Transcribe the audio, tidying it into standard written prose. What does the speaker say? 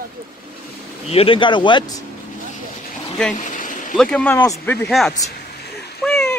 You didn't got it wet? Okay. Look at my mom's baby hat.